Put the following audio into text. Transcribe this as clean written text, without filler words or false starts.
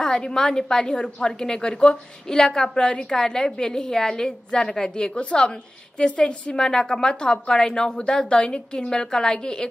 हाराहारीमा नेपालीहरू फर्किने गरेको इलाका प्रहरी कार्यालय बेलहियाले जानकारी दिएको छ। त्यस्तै सीमानाकामा थप कडाई नहुँदा दैनिक किनमेलका लागि।